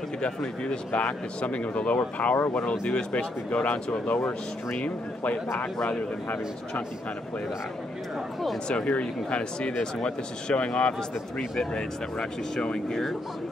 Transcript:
You could definitely view this back as something of the lower power. What it'll do is basically go down to a lower stream and play it back rather than having this chunky kind of playback. Oh, cool. And so here you can kind of see this, and what this is showing off is the 3 bit rates that we're actually showing here.